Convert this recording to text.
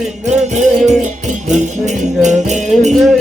Narasimhadeva.